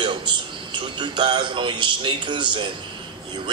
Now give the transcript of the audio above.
Belts, 2,000-3,000 on your sneakers and your.